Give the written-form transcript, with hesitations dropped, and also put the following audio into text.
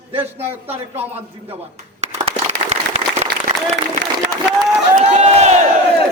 দেশ নায়ক তারেক রহমান জিন্দাবাদ।